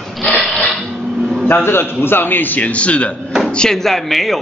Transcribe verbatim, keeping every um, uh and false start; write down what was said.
像这个图上面显示的，现在没有。